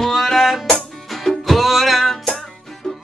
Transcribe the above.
What I do, go downtown.